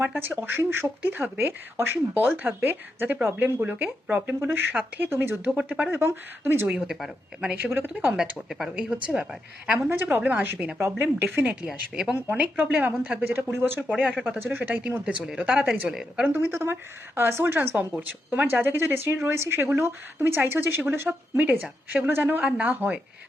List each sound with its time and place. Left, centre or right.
0.0 s speech: right
5.5 s speech: centre
5.9 s speech: right
6.7 s speech: centre
7.5 s speech: right
8.4 s a woman's voice: centre
8.7 s speech: centre
9.9 s speech: right
11.7 s speech: centre
12.1 s speech: right
13.7 s speech: centre
15.9 s a woman's voice: centre
16.2 s speech: right